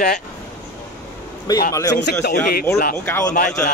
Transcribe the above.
咩嘢物理正式道歉。唔好搞我唔係。